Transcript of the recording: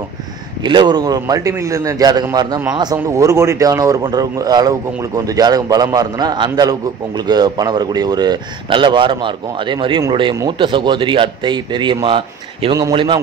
இல்லை ஒரு மல்டிமில்லியன் ஜாதகமாக இருந்தால் மாதம் வந்து 1 கோடி டேர்ன் ஓவர் பண்ணுற அளவுக்கு உங்களுக்கு வந்து ஜாதகம் பலமாக இருந்ததுன்னா அந்த அளவுக்கு உங்களுக்கு பணம் வரக்கூடிய ஒரு நல்ல வாரமாக இருக்கும். அதே மாதிரி உங்களுடைய மூத்த சகோதரி, அத்தை, பெரியம்மா இவங்க மூலிமா.